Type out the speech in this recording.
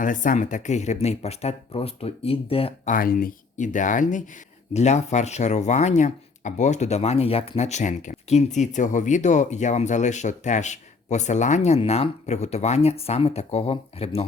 Але саме такий грибний паштет просто ідеальний, ідеальний для фарширування або ж додавання як начинки. В кінці цього відео я вам залишу теж посилання на приготування саме такого грибного.